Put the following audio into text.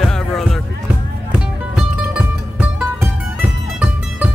Yeah, brother.